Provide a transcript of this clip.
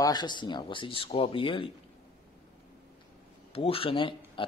Baixo assim, ó. Você descobre ele, puxa, né?